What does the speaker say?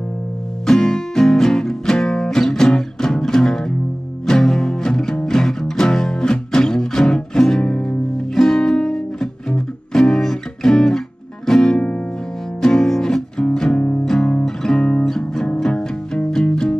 (no speech)